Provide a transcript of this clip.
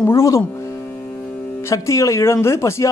முழுவதும் சக்திகளை இழந்து பசியா.